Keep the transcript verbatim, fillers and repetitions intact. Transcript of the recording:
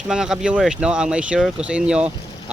Mga ka-viewers, no, ang may share ko sa inyo.